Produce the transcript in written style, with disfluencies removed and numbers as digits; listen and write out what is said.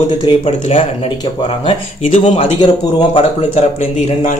திரைப்படத்தில் நடிக்க போகிறாங்க. இதுவும் அதிகாரப்பூர்வம் படக்குழு தரப்புலேருந்து 2 நாள்.